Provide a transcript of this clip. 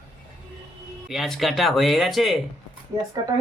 পেঁয়াজ কাটা হয়ে গেছে। পেঁয়াজ কাটা।